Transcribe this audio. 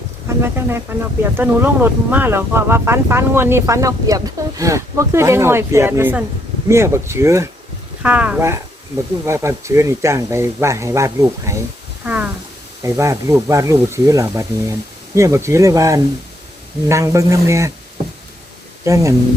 ฝันว่าจังไดฝันเอาเปรียบแต่หนูลงรถมาแล้วเพราะว่าฝันงวดนี้ฝันเอาเปรียบ บ่คือเด็กน้อยแฝดว่าซั่น เมียบักเชือ ค่ะ ว่าบักว่าบักเชือนี่จ้างไปว่าให้วาดรูปให้ ค่ะ ไปวาดรูปบักเชือล่ะบัดนี้เมียบักเชือเลยว่านั่งเบิ่งน้ำเนี่ยจ้างอัน